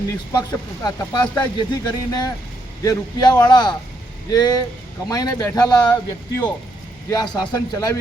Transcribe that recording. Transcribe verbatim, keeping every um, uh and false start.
નિષ્પક્ષ તપાસ થાય, જેથી કરીને જે રૂપિયાવાળા, જે કમાઈને બેઠેલા વ્યક્તિઓ જે આ શાસન ચલાવી.